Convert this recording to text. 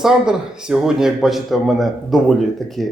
Олександр. Сьогодні, як бачите, в мене доволі таки